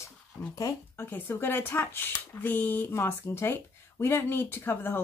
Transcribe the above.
Okay, so we're going to attach the masking tape. We don't need to cover the whole